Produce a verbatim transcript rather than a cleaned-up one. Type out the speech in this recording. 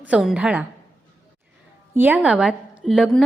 चौंढाळा या गावात लग्न.